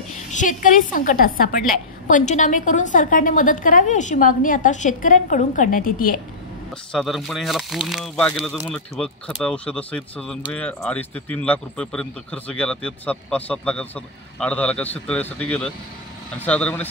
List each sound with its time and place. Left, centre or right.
0.3 s a woman's voice: left
6.9 s speech: centre